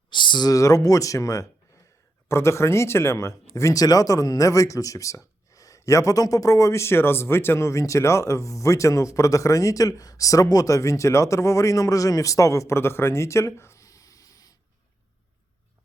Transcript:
З робочими предохранителями вентилятор не виключився. Я потім попробував ще раз, витягнув предохранитель, сработав вентилятор в аварійному режимі, вставив предохранитель.